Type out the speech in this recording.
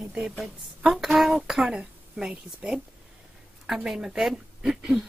Made their beds. Oh, Kyle kind of made his bed. I've made my bed.